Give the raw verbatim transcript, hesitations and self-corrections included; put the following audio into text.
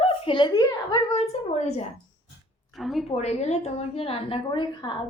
ফেলে দিয়ে আবার বলছে পড়ে যা। আমি পড়ে গেলে তোমাকে রান্না করে খাওয়াবো।